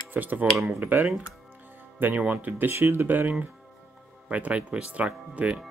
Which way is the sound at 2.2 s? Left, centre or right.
Right.